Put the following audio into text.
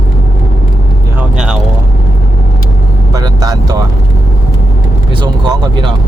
เดี๋ยวเฮายาว ไปดอนตาลต่อ ไปส่งของก่อนพี่น้อง